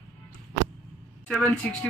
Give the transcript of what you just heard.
760।